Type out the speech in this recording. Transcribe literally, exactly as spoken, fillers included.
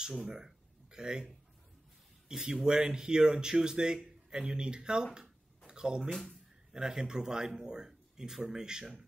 Sooner, okay? If you weren't here on Tuesday and you need help, call me and I can provide more information.